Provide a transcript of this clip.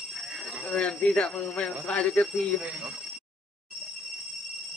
ស៊ីដាក់មើលមិនស្វាយទៅចិត្តស៊ី។